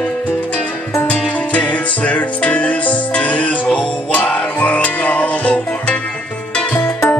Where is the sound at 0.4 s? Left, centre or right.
Left.